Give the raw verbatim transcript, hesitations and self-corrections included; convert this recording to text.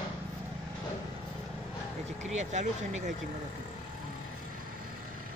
त्याची क्रिया चालूच निघायची मधातून.